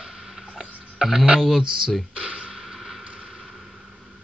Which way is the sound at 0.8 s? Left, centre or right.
Centre.